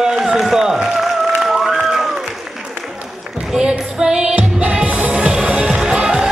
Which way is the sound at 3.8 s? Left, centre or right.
Right.